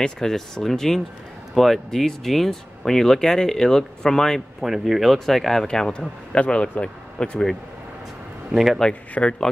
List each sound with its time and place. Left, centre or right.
0.0 s speech: centre
4.6 s speech: centre; by 6.7 s left
6.8 s speech: centre
8.5 s speech: centre
9.2 s speech: left